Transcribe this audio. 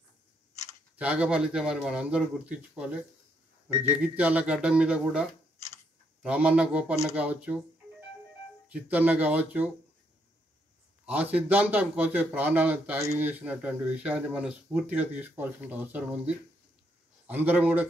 త్యాగ ఫలితం అని మనందరూ గుర్తించుకోవాలి. మరి జగిత్యాల గడ్డ మీద కూడా రామన్న గోపన్న కావచ్చు, చిత్తన్న కావచ్చు, ఆ సిద్ధాంతం కోసం ప్రాణాలను త్యాగం చేసినటువంటి విషయాన్ని మనం స్ఫూర్తిగా తీసుకోవాల్సిన అవసరం ఉంది. అందరం కూడా.